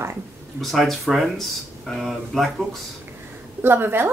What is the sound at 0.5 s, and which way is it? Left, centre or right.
Speech, centre.